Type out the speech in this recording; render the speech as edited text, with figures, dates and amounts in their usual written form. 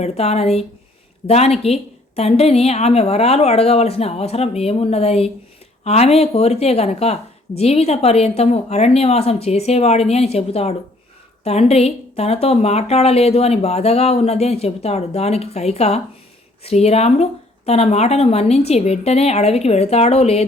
పెడతానని, దానికి తండ్రిని ఆమె వరాలు అడగవలసిన అవసరం ఏమున్నదని, ఆమె కోరితే గనక జీవిత పర్యంతము అరణ్యవాసం చేసేవాడిని అని చెబుతాడు. తండ్రి తనతో మాట్లాడలేదు అని బాధగా ఉన్నది అని చెబుతాడు. దానికి కైక శ్రీరాముడు తన మాటను మన్నించి వెంటనే అడవికి వెళతాడో లేదో.